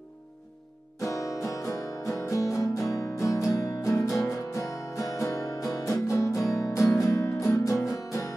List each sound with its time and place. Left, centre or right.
0.9 s music: left